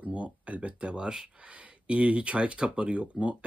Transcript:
Mu? Elbette var. İyi hikaye kitapları yok mu?